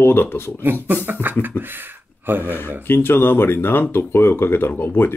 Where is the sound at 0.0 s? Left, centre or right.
Left.